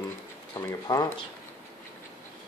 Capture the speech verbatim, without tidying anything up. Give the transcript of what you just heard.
Coming apart.